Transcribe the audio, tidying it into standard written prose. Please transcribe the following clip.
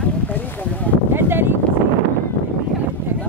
Es de Eric, sí.